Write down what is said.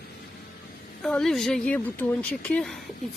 Але вже є бутончики. І